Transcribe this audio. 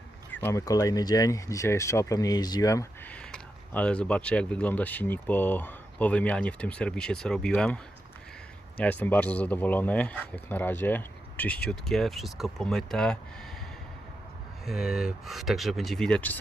Już mamy kolejny dzień. Dzisiaj jeszcze Oplem nie jeździłem, ale zobaczcie, jak wygląda silnik po wymianie w tym serwisie, co robiłem. Ja jestem bardzo zadowolony, jak na razie. Czyściutkie, wszystko pomyte. Także będzie widać, czy